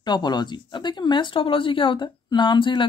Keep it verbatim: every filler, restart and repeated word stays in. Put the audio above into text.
Topology. अब देखिए mesh topology क्या होता है, नाम से ही लग